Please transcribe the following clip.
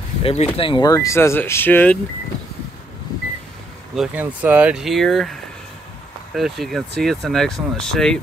Everything works as it should. Look inside here. As you can see, it's in excellent shape.